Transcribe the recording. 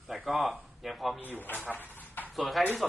แต่ก็ยังพอมีอยู่นะครับ ส่วนใครที่สน